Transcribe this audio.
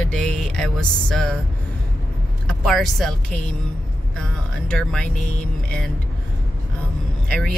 Day I was a parcel came under my name, and I